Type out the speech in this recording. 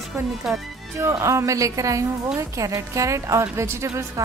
इसको निकाल जो मैं लेकर आई हूँ वो है कैरेट। कैरेट और वेजिटेबल्स का।